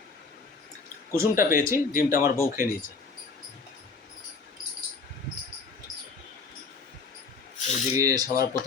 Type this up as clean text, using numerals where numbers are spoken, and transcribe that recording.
কুসুমটা পেয়েছি, ডিমটা আমার বউ খেয়ে নিয়েছে। এইদিকে সবার প্রথম।